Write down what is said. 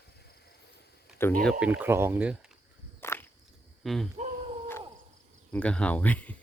ตรงนี้ก็เป็นคลองเด้อ มันก็เห่า